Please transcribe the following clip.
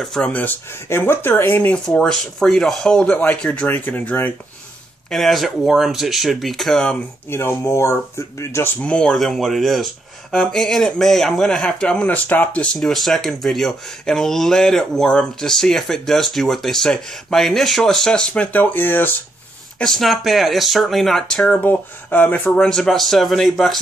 From this. And what they're aiming for is for you to hold it like you're drinking a drink. And as it warms, it should become, you know, more, just more than what it is. And it may, I'm going to stop this and do a second video and let it warm to see if it does do what they say. My initial assessment, though, is it's not bad. It's certainly not terrible. If it runs about $7, $8.